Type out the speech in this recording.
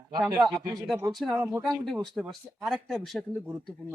আমরা আপনি যেটা বলছেন আমরা মোটামুটি বুঝতে পারছি। আরেকটা বিষয় কিন্তু গুরুত্বপূর্ণ।